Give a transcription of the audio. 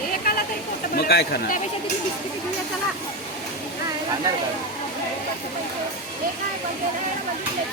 एकाला तरी पोट मग काय खाणार? त्यापेक्षा तिथली बिस्किट घेऊया चला. खाणार का? हे काय बघायला बघितलं.